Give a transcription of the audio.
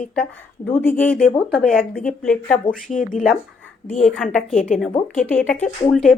দিকটা দুদিকেই দেবো, তবে একদিকে প্লেটটা বসিয়ে দিলাম, দিয়ে এখানটা কেটে নেব। কেটে এটাকে উল্টে।